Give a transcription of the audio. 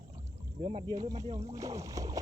เหลือมัดเดียวเหลือมัดเดียวเหลือมัดเดียว